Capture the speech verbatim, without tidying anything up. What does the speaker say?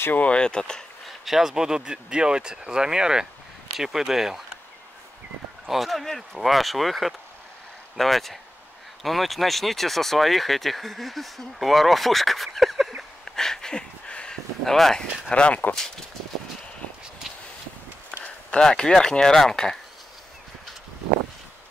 Чего этот? Сейчас буду делать замеры Чип и Дейл. Вот ваш выход. Давайте. Ну, начните со своих этих воробушков. Давай, рамку. Так, верхняя рамка.